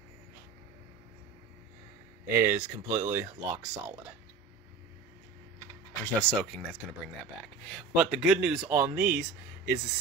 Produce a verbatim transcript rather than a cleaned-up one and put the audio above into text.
It is completely locked solid. There's no soaking that's gonna bring that back. But the good news on these is the